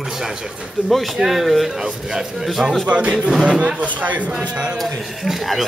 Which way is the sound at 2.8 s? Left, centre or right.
Right.